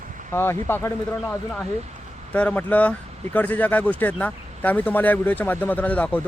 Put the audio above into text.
ही पाखाडी मित्रांनो अजून आहे. तर म्हटलं इकडच्या ज्या काय गोष्टी आहेत ना, त्या मी तुम्हाला या व्हिडिओच्या माध्यमातून आता दाखवतो.